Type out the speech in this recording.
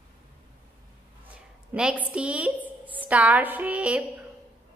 Next is star shape.